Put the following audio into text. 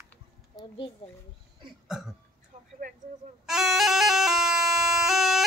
20।